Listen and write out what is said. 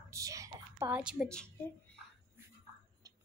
5 बजे।